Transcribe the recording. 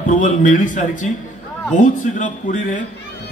Approval ମିଳିସାରିଛି। ବହୁତ ଶୀଘ୍ର ପୁରୀରେ।